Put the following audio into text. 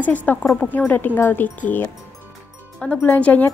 Sih stok kerupuknya udah tinggal dikit. Untuk belanjanya